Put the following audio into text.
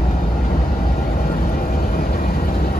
(no speech)